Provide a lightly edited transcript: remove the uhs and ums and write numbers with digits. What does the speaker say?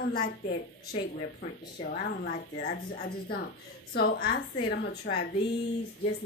Don't like that shapewear print to show. I don't like that. I just don't. So I said I'm gonna try these just.